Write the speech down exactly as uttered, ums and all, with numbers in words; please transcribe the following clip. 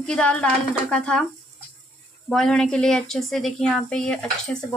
की दाल डाल रखा था बॉईल होने के लिए अच्छे से। देखिए यहाँ पे ये अच्छे से।